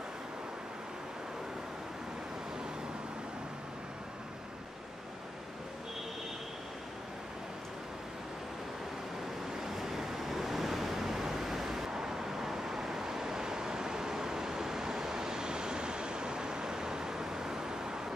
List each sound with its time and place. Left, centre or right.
9.5 s waves: centre